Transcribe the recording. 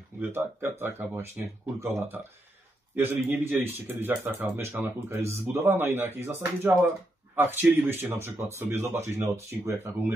Mówię, taka właśnie kulkowata. Jeżeli nie widzieliście kiedyś, jak taka myszka na kulkę jest zbudowana i na jakiej zasadzie działa, a chcielibyście na przykład sobie zobaczyć na odcinku, jak taką